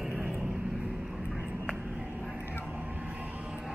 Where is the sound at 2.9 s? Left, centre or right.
Right.